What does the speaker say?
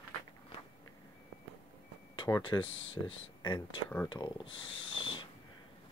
Tortoises and turtles.